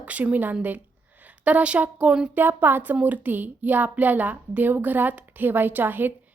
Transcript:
लक्ष्मी नांदेल. तर अशा कोणत्या 5 मूर्ती या आपल्याला देवघरात ठेवायच्या आहेत?